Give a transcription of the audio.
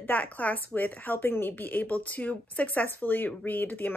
That class with helping me be able to successfully read the